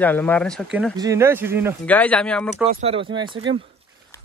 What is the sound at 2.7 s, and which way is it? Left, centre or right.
Speech, right.